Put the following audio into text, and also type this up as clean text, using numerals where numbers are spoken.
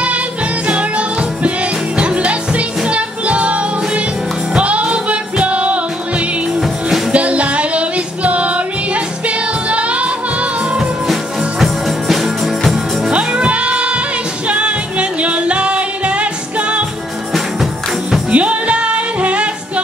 Heavens are open and blessings are flowing, overflowing. The light of His glory has filled our hearts. Arise, shine when your light has come. Your light has come.